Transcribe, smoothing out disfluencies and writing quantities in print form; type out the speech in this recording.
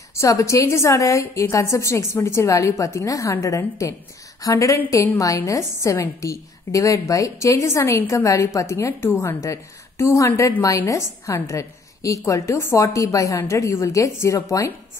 So அப்போ changes ஆன consumption expenditure value பார்த்தீங்கன்னா 110. 110 minus 70 divide by changes ஆன income value பார்த்தீங்கன்னா 200. 200 minus 100 equal to 40 by 100, you will get 0.